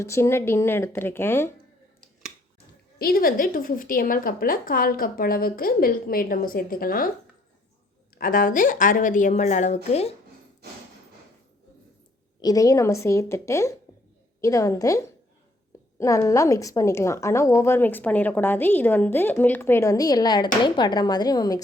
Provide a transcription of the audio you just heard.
சின்ன டின் எடுத்திருக்கேன். இது வந்து 250 ml கப்பில் கால் கப் அளவுக்கு மில்க் மேட் நம்ம சேர்த்துக்கலாம். அதாவது 60 ml அளவுக்கு. இதையும் நம்ம சேர்த்துட்டு இதை வந்து நல்லா மிக்ஸ் பண்ணிக்கலாம். ஆனால் ஓவர் மிக்ஸ் பண்ணிடக்கூடாது. இது வந்து மில்க் மேட் வந்து எல்லா இடத்துலையும் படுற மாதிரி நம்ம மிக்ஸ்.